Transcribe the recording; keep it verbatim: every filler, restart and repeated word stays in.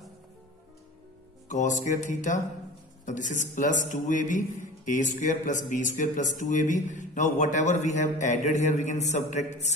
Cos square theta. Now this is plus two A B, a square plus b square plus two A B. Now whatever we have added here, we can subtract.